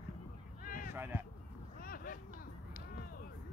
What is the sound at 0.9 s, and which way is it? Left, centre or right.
Speech, centre.